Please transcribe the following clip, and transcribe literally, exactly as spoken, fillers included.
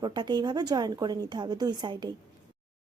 কাপড়টাকে এইভাবে জয়েন করে নিতে হবে দুই সাইডেই।